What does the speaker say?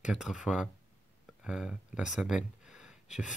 Quatre fois la semaine. Je